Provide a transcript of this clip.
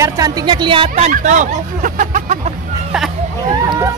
Biar cantiknya kelihatan tuh.